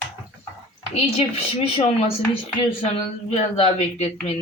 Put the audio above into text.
İyice pişmiş olmasını istiyorsanız biraz daha bekletmeniz.